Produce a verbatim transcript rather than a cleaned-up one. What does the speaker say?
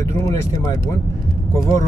Drumul este mai bun, covorul.